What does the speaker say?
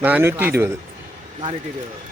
420. 420.